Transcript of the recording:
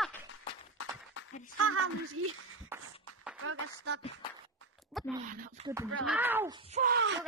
Haha, Lucy. Bro got stuck. No, that was good one. Ow, fuck!